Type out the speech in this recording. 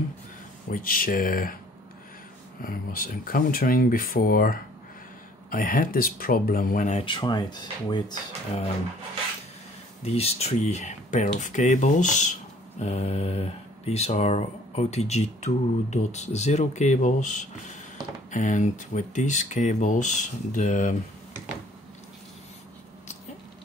Which I was encountering before. I had this problem when I tried with these three pair of cables. These are OTG 2.0 cables, and with these cables the